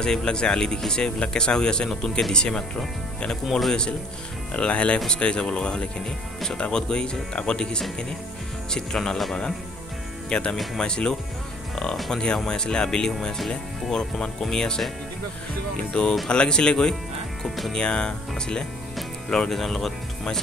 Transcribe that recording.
এইবিলাক যে আলি দেখিছে, এইবিলাক কেঁচা হৈ আছে, নতুনকৈ দিছে মাত্ৰ, সেইকাৰণে কোমল হৈ আছিল। লাহে লাহে খোজকাঢ়ি যাব লগা হ'ল এইখিনি। পিছত আগত গৈ যে আগত দেখিছে এইখিনি চিত্ৰনালা বাগান, ইয়াত আমি সোমাইছিলোঁ। সন্ধিয়া সময় আছিলে, আবেলি সময় আছিলে, পোহৰ অকণমান কমি আছে, কিন্তু ভাল লাগিছিলে গৈ, খুব ধুনীয়া আছিলে। লগৰকেইজনৰ লগত সোমাইছিলোঁ।